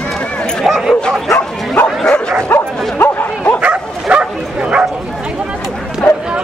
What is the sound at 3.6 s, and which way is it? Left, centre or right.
Bow-wow, right.